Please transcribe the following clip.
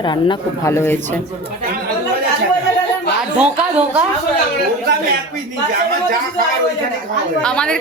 রান্না খুব ভালো হয়েছে। আর ধোঁকা ধোঁকা আমাদের।